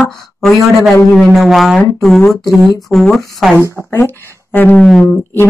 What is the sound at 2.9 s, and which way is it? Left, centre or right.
Speech, centre.